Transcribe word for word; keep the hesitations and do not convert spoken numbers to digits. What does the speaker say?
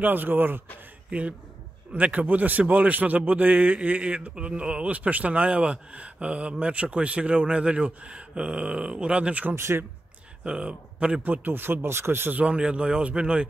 Razgovor i neka bude simbolično da bude i, i, i uspešna najava meča koji se igra u nedelju. U Radničkom si prvi put u fudbalskoj sezoni, jednoj ozbiljnoj.